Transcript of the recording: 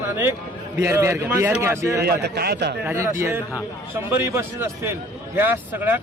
अनेक बिहार, बिहार घ्या, बिहार घ्या, बिहार. आता काय आता? राजेश, बिहार, हा. 100 बसेस असतील, ह्या सगळ्या.